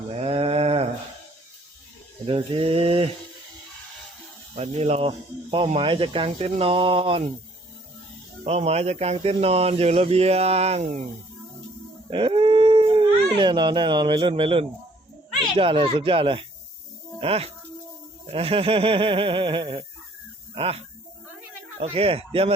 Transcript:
แล้ว ดูสิ วันนี้เราเป้าหมายจะกางเต็นท์นอน เป้าหมายจะกางเต็นท์นอนอยู่ระเบียง เอ้ยแน่นอนแน่นอนวัยรุ่นวัยรุ่น สุดยอดเลยสุดยอดเลย อ่ะ อ่ะ โอเคเตรียม